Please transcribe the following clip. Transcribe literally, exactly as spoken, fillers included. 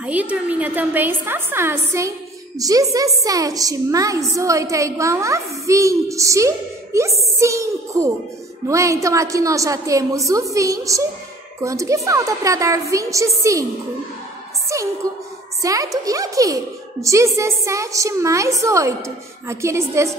Aí, turminha, também está fácil, hein? dezessete mais oito é igual a vinte e cinco, não é? Então, aqui nós já temos o vinte. Quanto que falta para dar vinte e cinco? cinco, certo? E aqui, dezessete mais oito. Aqui eles